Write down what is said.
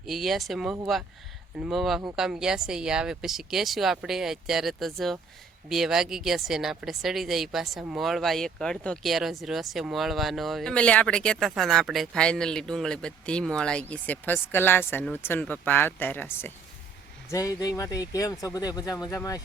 એ ગયા છે મહુવા અને મહુવા હું કામ ગયા છે એ આવે પછી કહેશું આપણે. અત્યારે તો જો 2 વાગી ગયા છે ને આપણે સડી જઈએ પાછા મોળવા. એક અડધો કેરો જ રહેશે મોળવાનો. હવે એટલે આપણે કહેતા હતા ને, આપણે ફાઇનલી ડુંગળી બધી મોળાઈ ગઈ છે ફર્સ્ટ ક્લાસ અને ઉછન પપ્પા આવતા રહેશે. જય જય માતા. કેમ છો બધા? બધા મજામાં?